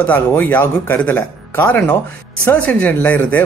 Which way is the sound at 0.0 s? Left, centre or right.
Left.